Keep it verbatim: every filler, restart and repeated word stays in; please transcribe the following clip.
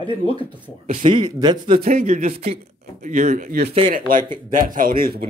I didn't look at the form. See, that's the thing. You just keep you're you're saying it like that's how it is when.